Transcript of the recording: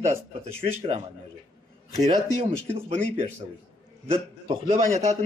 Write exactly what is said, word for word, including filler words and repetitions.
داسې په تشویش کې رامعلومېږي. خیرت دی، یو مشکل خو به نه وي پېښ شوی. ده په خوله باندې تا ته.